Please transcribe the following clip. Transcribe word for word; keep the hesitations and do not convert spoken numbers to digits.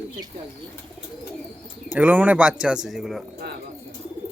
এগুলো মনে হয় বাচ্চা আছে যেগুলো। হ্যাঁ, বাচ্চা।